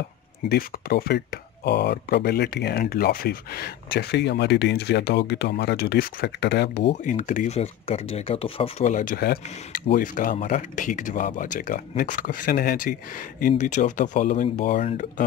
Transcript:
Risk, profit और probability and losses. जैसे ही हमारी रेंज ज़्यादा होगी तो हमारा जो रिस्क फैक्टर है वो इंक्रीज कर जाएगा। तो फर्स्ट वाला जो है वो इसका हमारा ठीक जवाब आ जाएगा। नेक्स्ट क्वेश्चन है जी, in which of the following bond